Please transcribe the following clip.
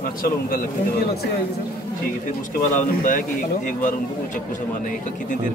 चलो उनका लग से आएगी सर। ठीक है, फिर उसके बाद आपने बताया कि एक बार उनको कोई चक्कू से मारने का कितनी देर।